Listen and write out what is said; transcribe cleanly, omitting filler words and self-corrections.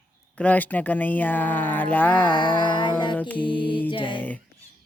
કૃષ્ણ કનૈયા લાલ કી જય.